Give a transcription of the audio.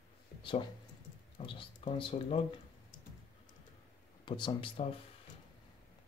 So I'll just console log, put some stuff.